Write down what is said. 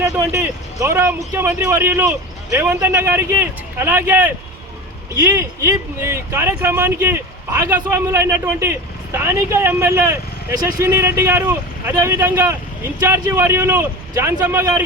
గౌరవ ముఖ్యమంత్రి వర్యులు రేవంత్ అన్న గారికి, అలాగే ఈ ఈ కార్యక్రమానికి భాగస్వాములైనటువంటి స్థానిక ఎమ్మెల్యే యశస్విని రెడ్డి గారు, అదేవిధంగా ఇన్ఛార్జి వర్యులు ఝాన్సమ్మ గారికి.